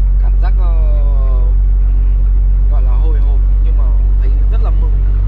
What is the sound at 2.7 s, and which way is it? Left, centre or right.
Vehicle, centre.